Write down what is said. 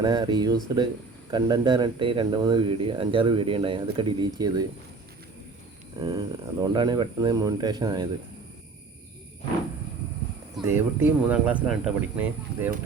അങ്ങനെ reused content പറഞ്ഞിട്ട് 2-3 video, 5-6 video ഉണ്ടായി, അതൊക്കെ ഡിലീറ്റ് ചെയ്ത്. അതുകൊണ്ടാണ് പെട്ടെന്ന് മോണിറ്റേഷൻ ആയത്. ദേവുട്ടി 3ാം ക്ലാസ്സിലാണ് കേട്ടോ പഠിക്കണേ. ദേവുട്ടി.